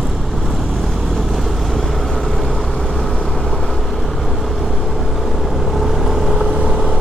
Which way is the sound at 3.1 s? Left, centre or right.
Centre.